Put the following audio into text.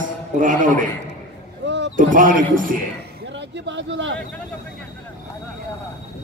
रानवडे. तुफानी कुस्ती आहे. बाजूला.